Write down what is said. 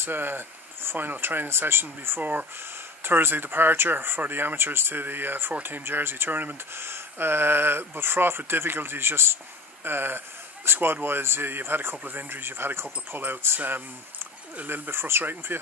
Final training session before Thursday departure for the amateurs to the 4-team Jersey tournament, but fraught with difficulties. Just squad-wise, you've had a couple of injuries, you've had a couple of pull-outs. A little bit frustrating for you.